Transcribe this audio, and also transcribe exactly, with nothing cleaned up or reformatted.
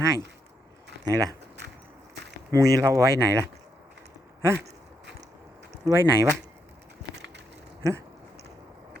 ให้ ไหนล่ะ มุยเราไว้ไหนล่ะ ฮะ ไว้ไหนวะ ฮะ